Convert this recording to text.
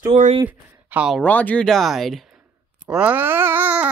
Story, how Roger died.